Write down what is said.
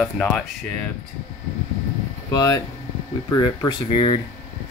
Not shipped, but we persevered.